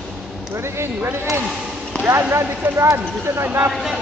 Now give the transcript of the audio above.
Ready in, ready in. Run, run, Dixon, run. Dixon, not enough.